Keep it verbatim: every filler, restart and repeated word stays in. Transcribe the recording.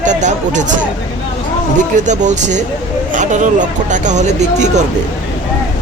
টাকা দাম উঠেছে। বিক্রেতা বলছে, আঠারো লক্ষ টাকা হলে বিক্রি করবে।